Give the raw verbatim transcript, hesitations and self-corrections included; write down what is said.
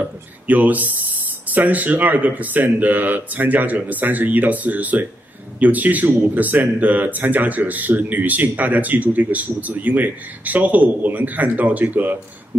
有三十二个 percent 的参加者呢，三十一到四十岁，有七十五 percent 的参加者是女性。大家记住这个数字，因为稍后我们看到这个。